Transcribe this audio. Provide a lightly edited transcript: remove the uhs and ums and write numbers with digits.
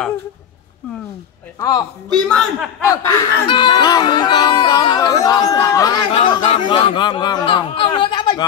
អ 20000 កងកងកងកងកងកងកងកងកង អងលឿនដាក់វិញ។